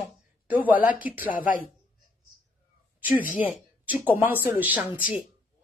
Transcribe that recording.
Te voilà qui travaille. Tu viens, tu commences le chantier.